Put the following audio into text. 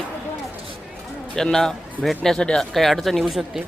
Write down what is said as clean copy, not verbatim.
त्यांना भेटण्यासाठी काही अडचण येऊ शकते.